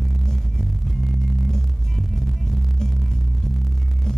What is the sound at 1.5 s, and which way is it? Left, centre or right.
Music, centre.